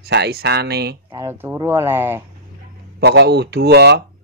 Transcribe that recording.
Saisane. Kalau turu oleh. Pokok wudu.